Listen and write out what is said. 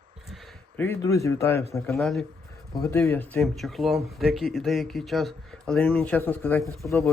Привіт, друзі, вітаю вас на каналі. Походив я з цим чохлом деякий час, але мені, чесно сказати, не сподобалося.